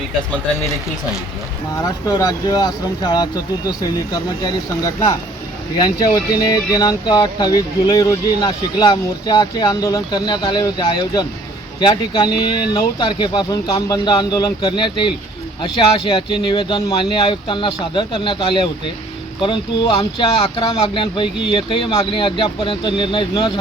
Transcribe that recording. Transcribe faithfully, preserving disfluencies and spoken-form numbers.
विकास मंत्र्यांनी देखील सांगितलं. महाराष्ट्र राज्य आश्रमशाळा चतुर्थ श्रेणी कर्मचारी संघटना यांच्या वतीने दिनांक अठ्ठावीस जुलै रोजी नाशिकला मोर्चाचे आंदोलन करण्यात आले होते. आयोजन त्या ठिकाणी नऊ तारखेपासून काम बंद आंदोलन करण्यात येईल अशा आशयाचे निवेदन मान्य आयुक्तांना सादर करण्यात आले होते. परंतु आमच्या अकरा मागण्यांपैकी एकही मागणी अद्यापपर्यंत निर्णय न झाला.